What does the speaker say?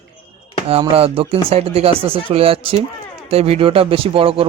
আমরা দক্ষিণ সাইডের দিকে আস্তে আস্তে চলে যাচ্ছি, তাই ভিডিওটা বেশি বড় করব।